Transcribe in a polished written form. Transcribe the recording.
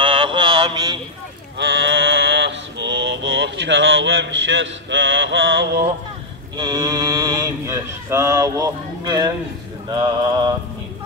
Nami, a Słowo ciałem się stało i mieszkało między nami.